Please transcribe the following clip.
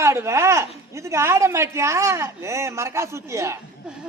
ஆடுவ, இதுக்கு ஆட மாட்டியா? லே மரக்கா சுத்தியா.